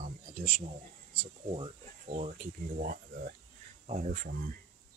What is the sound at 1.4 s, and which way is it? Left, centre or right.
Speech, right.